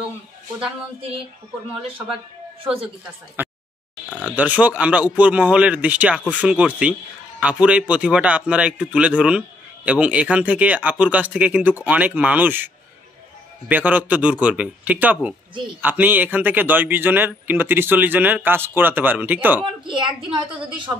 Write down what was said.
এবং প্রধানমন্ত্রীর উপর মহলের সবার সহযোগিতা চাই। দর্শক, আমরা উপর মহলের দৃষ্টি আকর্ষণ করছি, আপুর এই প্রতিভাটা আপনারা একটু তুলে ধরুন এবং এখান থেকে আপুর কাছ থেকে কিন্তু অনেক মানুষ বেকারত্ব দূর করবে, ঠিক তো আপু? জি। আপনি এখান থেকে 10-20 জনের কিংবা 30-40 জনের কাজ করাতে পারবেন, ঠিক তো? এমনকি একদিন হয়তো যদি সব।